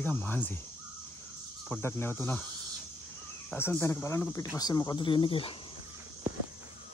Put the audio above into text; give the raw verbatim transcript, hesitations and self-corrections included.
ටිකක් මහන්සි. පොඩ්ඩක් නැවතුණා. ලස්සන තැනක බලන්නකො පිටිපස්සේ මොකද තියෙන්නේ කියලා.